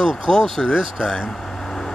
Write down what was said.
Little closer this time.